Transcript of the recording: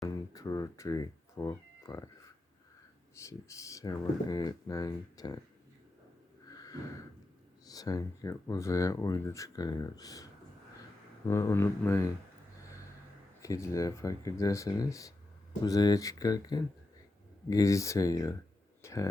1, 2, 3, 4, 5, 6, 7, 8, 9, 10. Sanki uzaya uydu çıkarıyoruz. Ama unutmayın, kediler fark ederseniz uzaya çıkarken geri sayıyor. 10.